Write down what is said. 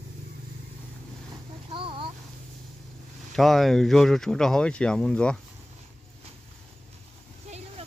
Cho rồi cho hỏi chị à muốn rồi.